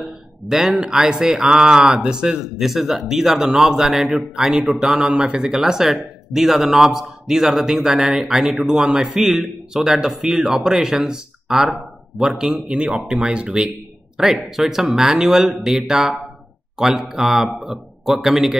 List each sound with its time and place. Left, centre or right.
0.0 s speech: centre
12.6 s speech: right
14.1 s a man's voice: centre